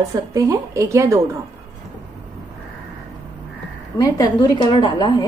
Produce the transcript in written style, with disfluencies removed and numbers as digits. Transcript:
सकते हैं, 1 या 2 ड्रॉप। मैंने तंदूरी कलर डाला है।